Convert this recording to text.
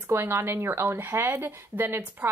Going on in your own head, then it's